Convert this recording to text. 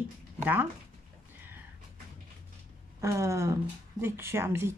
Da? Deci am zis.